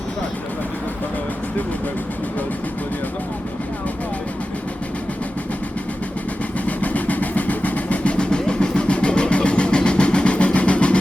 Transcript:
Tak, ja dlatego stanąłem z tyłu, bo jakby tu to nie wiadomo.